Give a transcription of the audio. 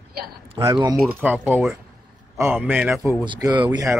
All right, we're gonna move the car forward. Oh man, that food was good. We had